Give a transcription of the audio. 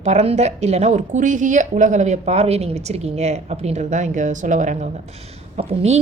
பரந்த இல்லைன்னா ஒரு குறுகிய உலகளவிய பார்வையை நீங்கள் வச்சுருக்கீங்க அப்படின்றது தான் இங்கே சொல்ல வராங்க அவங்க. அப்போ.